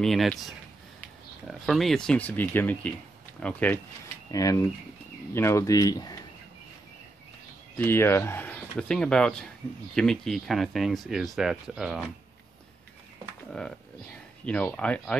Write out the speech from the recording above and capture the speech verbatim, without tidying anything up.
Mean, it's, uh, for me, it seems to be gimmicky, okay? And you know, the the uh, the thing about gimmicky kind of things is that um, uh, you know, I, I.